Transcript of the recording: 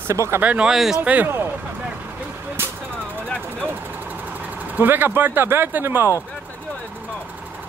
Você boca aberta não olha no espelho? Boca aberta, não tem espelho pra você olhar aqui não. Não vê que a porta tá aberta, animal? Aberta ali, ó, animal.